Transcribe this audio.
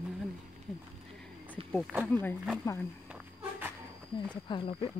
นะนี่ สิปลูกข้ามไว้ข้างบ้าน แม่จะพาเราไปเอา